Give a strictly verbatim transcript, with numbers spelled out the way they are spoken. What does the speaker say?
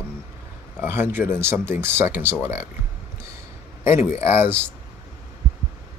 a hundred and something seconds or whatever. Anyway, as